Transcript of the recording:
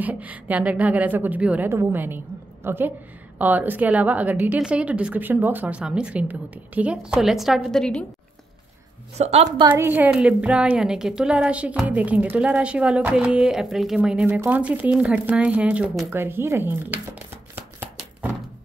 ध्यान रखना, अगर ऐसा कुछ भी हो रहा है तो वो मैं नहीं हूँ, ओके। और उसके अलावा अगर डिटेल्स चाहिए तो डिस्क्रिप्शन बॉक्स और सामने स्क्रीन पे होती है, ठीक है। So let's start with the reading. So अब बारी है लिब्रा यानी कि तुला राशि की। देखेंगे तुला राशि वालों के लिए अप्रैल के महीने में कौन सी 3 घटनाएं हैं जो होकर ही रहेंगी।